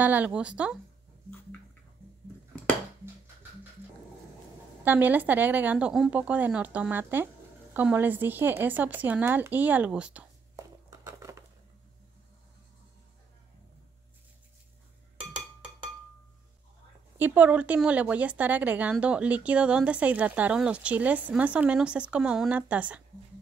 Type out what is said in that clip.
Sal al gusto. También le estaré agregando un poco de nortomate. Como les dije, es opcional y al gusto. Y por último le voy a estar agregando líquido donde se hidrataron los chiles. Más o menos es como una taza.